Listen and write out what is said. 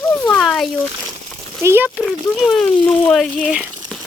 Буваю. І я придумаю нові.